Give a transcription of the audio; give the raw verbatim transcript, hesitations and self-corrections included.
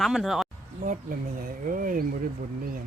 น้ำมัน หมดแล้วแม่ใหญ่เอ้ยบ่ได้บุญได้หยัง.